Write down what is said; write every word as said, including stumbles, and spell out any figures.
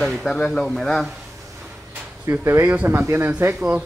Evitarles la humedad. Si usted ve, ellos se mantienen secos.